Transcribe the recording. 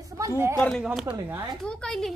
तू कर लेंगे, हम कर लेंगे। आए। तू कैली।